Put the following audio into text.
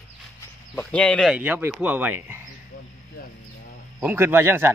บักใหญ่เลย เดี๋ยวไปคั่วไว้ ผมคิดว่าจั่งซั้น